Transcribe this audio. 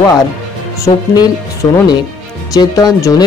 Pawar, Swapnil Sonone, Chetan Jone.